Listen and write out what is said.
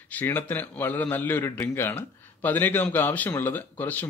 ക്ഷീണത്തിന് വളരെ നല്ലൊരു ഡ്രിങ്കാണ്. അപ്പോൾ അതിലേക്ക് നമുക്ക് ആവശ്യമുള്ളത് കുറച്ച്